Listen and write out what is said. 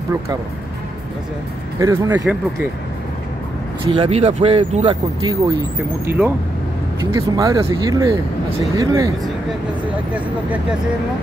Cabrón. Gracias. Eres un ejemplo que si la vida fue dura contigo y te mutiló, chingue su madre a seguirle, a seguirle. Pues sí, hay que hacer lo que hay que hacer, ¿no?